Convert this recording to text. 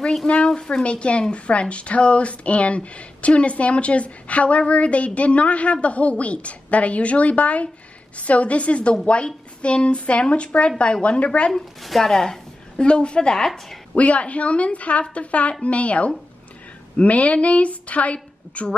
Right now for making French toast and tuna sandwiches. However, they did not have the whole wheat that I usually buy. So this is the white thin sandwich bread by Wonderbread. Got a loaf of that. We got Hellmann's half the fat mayo, mayonnaise type